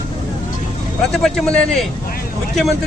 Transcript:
ప్రతిపక్షం లేని ముఖ్యమంత్రి.